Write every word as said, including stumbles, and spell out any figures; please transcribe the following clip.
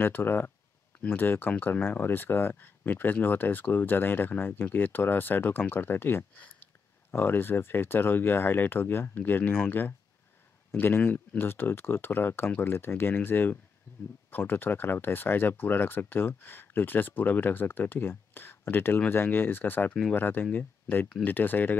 थोड़ा मुझे कम करना है और इसका मिड फेस में होता है इसको ज़्यादा ही रखना है क्योंकि ये थोड़ा शैडो कम करता है, ठीक है। और इसमें फ्रैक्चर हो गया, हाईलाइट हो गया, गेनिंग हो गया। गेनिंग दोस्तों इसको थोड़ा कम कर लेते हैं, गेनिंग से फोटो थोड़ा ख़राब होता है। साइज आप पूरा रख सकते हो, रिचनेस पूरा भी रख सकते हो, ठीक है। और डिटेल में जाएंगे, इसका शार्पनिंग बढ़ा देंगे, डिटेल सही रहेगा।